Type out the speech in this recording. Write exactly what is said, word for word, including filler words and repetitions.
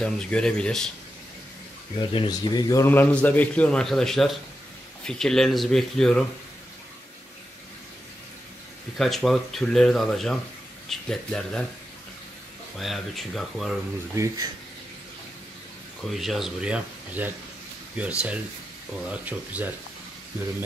Görebilir. Gördüğünüz gibi yorumlarınızı da bekliyorum arkadaşlar. Fikirlerinizi bekliyorum. Birkaç balık türleri de alacağım çikletlerden. Bayağı bir, çünkü akvaryumumuz büyük. Koyacağız buraya. Güzel görsel olarak çok güzel görünme.